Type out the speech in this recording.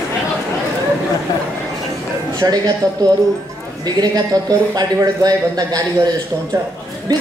सडेका तत्त्वहरू, बिग्रेका तत्त्वहरू पार्टीबाट गए भन्दा गाली गरे जस्तो हुन्छ।